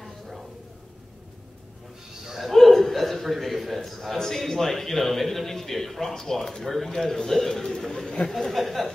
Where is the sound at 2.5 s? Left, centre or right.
Centre.